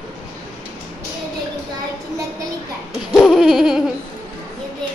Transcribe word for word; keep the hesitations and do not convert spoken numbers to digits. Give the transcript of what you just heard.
ये देखो गाइस, नकली का। ये।